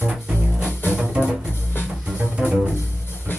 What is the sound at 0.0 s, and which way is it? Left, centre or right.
Music, centre.